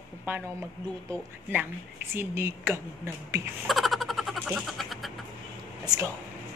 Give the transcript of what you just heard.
Kung paano magluto ng sinigang na beef. Okay? Let's go!